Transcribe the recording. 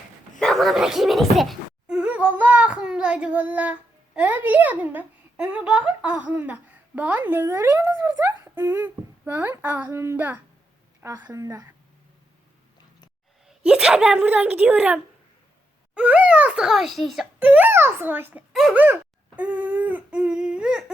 Ben bunu bırakayım en iyisi. Vallahi aklımdaydı vallahi. Biliyordum ben. Bakın aklımda. Bakın ne görüyorsunuz burada? Bakın aklımda. Aklımda. Yeter, ben buradan gidiyorum. Nasıl kaçtı işte? Nasıl kaçtı?